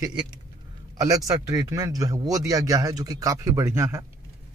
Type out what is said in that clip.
एक अलग सा ट्रीटमेंट जो है वो दिया गया है, जो कि काफ़ी बढ़िया है।